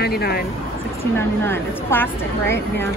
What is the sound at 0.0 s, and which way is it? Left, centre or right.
Speech, left.